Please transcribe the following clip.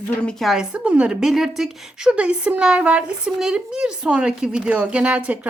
Durum hikayesi, bunları belirttik. Şurada isimler var. İsimleri bir sonraki video genel tekrar.